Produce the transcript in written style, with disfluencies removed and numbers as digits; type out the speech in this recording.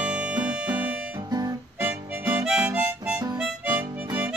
(no speech)